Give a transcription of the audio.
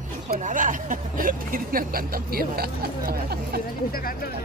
Pues nada, pide unas cuantas piezas.